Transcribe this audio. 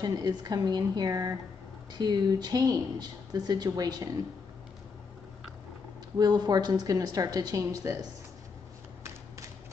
Is coming in here to change the situation. Wheel of Fortune's going to start to change this.